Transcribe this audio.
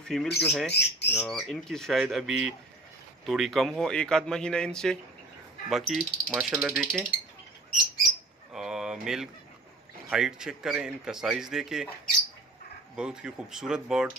Female जो है इनकी शायद अभी थोड़ी कम हो एक आध महीना इनसे। बाकी माशाल्लाह देखें, mail height check करें, इनका साइज़ देखें, बहुत ही खूबसूरत बर्ड।